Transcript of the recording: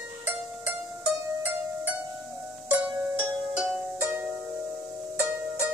(no speech)